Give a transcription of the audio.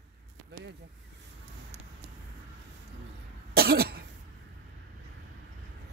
Dojedzie.